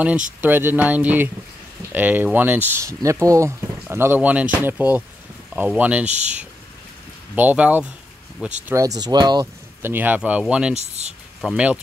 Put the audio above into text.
1-inch threaded 90, a 1-inch nipple, another 1-inch nipple, a 1-inch ball valve, which threads as well. Then you have a 1-inch from male.